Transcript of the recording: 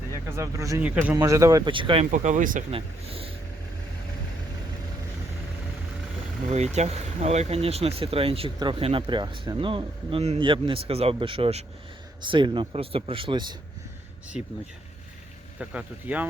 Я казав дружині, кажу, може, давай почекаємо, поки висохне. Витяг, але, звісно, сітроенчик трохи напрягся. Ну, я б не сказав би, що аж сильно, просто прийшлось сіпнути. Така тут яма.